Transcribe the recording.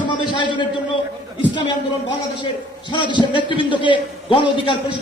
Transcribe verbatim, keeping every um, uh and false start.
সমাবেশ আয়োজনের জন্য ইসলামী আন্দোলন বাংলাদেশের সারা দেশের নেতৃবৃন্দকে গণ অধিকার পরিষদ।